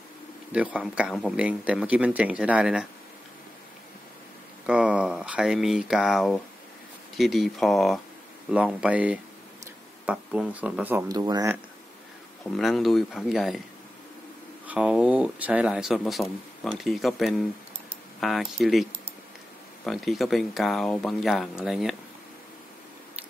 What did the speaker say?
ด้วยความกากของผมเอง แต่เมื่อกี้มันเจ๋งใช้ได้เลยนะ ก็ใครมีกาว ที่ดีพอ ลองไป ปรับปรุงส่วนผสมดูนะฮะ ผมนั่งดูอยู่พักใหญ่ เขาใช้หลายส่วนผสม บางทีก็เป็น อะคริลิก บางทีก็เป็นกาวบางอย่างอะไรเงี้ย